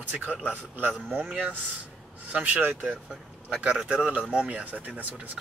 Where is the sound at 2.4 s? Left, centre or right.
Right.